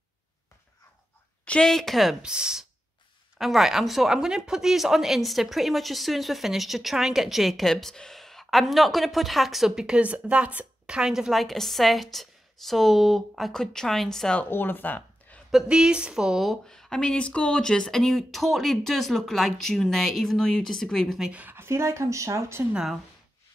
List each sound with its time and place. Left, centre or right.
1.4 s a sound: left
1.7 s speech: centre
2.2 s speech: centre
3.3 s speech: centre
9.8 s speech: right
11.0 s speech: centre
11.3 s speech: centre
14.5 s speech: left
15.7 s speech: centre
16.6 s speech: centre
21.5 s speech: right